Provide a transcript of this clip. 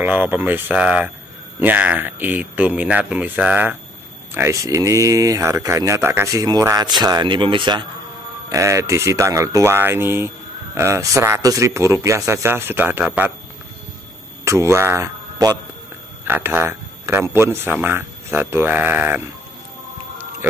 Kalau pemirsanya itu minat pemirsa, nah, ini harganya tak kasih murah aja ini pemirsa. Edisi tanggal tua ini Rp100.000 saja sudah dapat dua pot, ada rempun sama satuan.